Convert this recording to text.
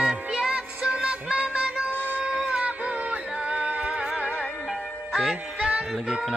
Okay, lalagay po.